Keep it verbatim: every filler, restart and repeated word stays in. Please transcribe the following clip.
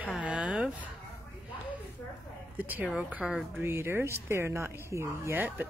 Have the tarot card readers. They're not here yet, but